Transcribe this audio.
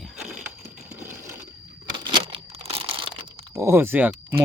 โอ้ เสือก